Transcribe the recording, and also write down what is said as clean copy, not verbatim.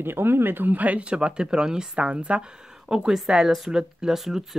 Quindi o mi metto un paio di ciabatte per ogni stanza o questa è la soluzione.